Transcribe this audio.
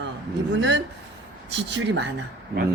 이분은 지출이 많아.